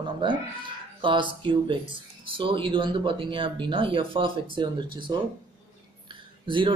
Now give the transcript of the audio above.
நம்ம? Cos cube x. So இது வந்து பார்த்தீங்க அப்படின்னா எஃப் ஆஃப் எக்ஸே வந்துருச்சு. ஸோ 0.